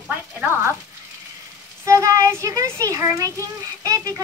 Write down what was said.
Wipe it off. So guys, you're gonna see her making it because